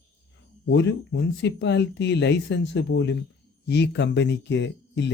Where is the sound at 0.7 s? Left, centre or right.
Left.